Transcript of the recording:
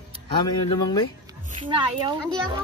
Ah, may lumang may? Nayaw. Hindi ako.